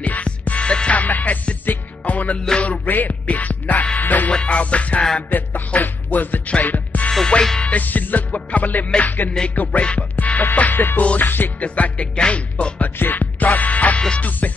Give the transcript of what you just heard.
The time I had to dick on a little red bitch, not knowing all the time that the hoe was a traitor. The way that she looked would probably make a nigga rape her. But fuck that bullshit, 'cause I got game for a trip. Drop off the stupid.